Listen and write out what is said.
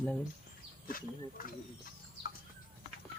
Lang.